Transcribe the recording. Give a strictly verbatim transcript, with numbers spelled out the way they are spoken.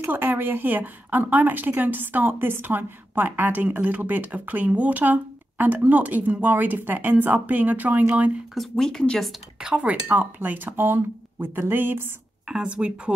Little area here, and I'm actually going to start this time by adding a little bit of clean water. And I'm not even worried if there ends up being a drying line, because we can just cover it up later on with the leaves as we put.